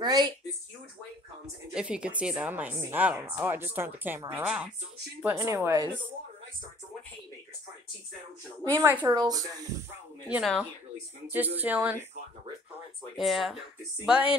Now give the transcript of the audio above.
Great. If you could see them, I mean, I don't know. I just turned the camera around. But anyways, me and my turtles, you know, just chilling. Yeah. But